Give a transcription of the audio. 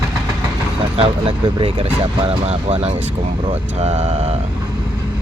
Nagbe-breaker siya para makakuha ng eskumbro at saka.